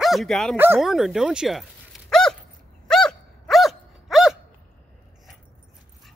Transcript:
You got him cornered, don't you?